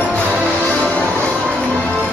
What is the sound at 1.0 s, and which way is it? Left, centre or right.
Music, right.